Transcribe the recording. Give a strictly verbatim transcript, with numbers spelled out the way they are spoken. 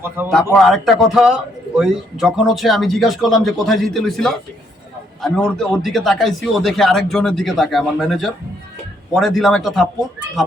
তারপর আরেকটা কথা, ওই যখন হচ্ছে আমি জিজ্ঞাসা করলাম যে কোথায় যেতে লইছিল, আমি ওর ওর দিকে তাকাইছি, ও দেখে আরেকজনের দিকে তাকায়, আমার ম্যানেজার। পরে দিলাম একটা থাপ্পড়।